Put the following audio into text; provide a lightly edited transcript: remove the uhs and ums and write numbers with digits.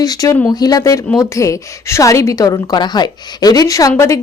জন মহিলাদের মধ্যে শাড়ি বিতরণ করা হয়। এদিন সাংবাদিক।